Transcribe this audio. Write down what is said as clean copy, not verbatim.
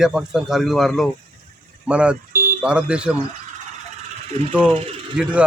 India Pakistan Kargil వారిలో మన భారతదేశం ఎంతో ధీటుగా.